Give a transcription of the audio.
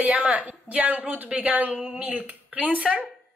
Se llama Jan Root Vegan Milk Cleanser.